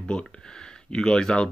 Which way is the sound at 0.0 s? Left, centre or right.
Centre.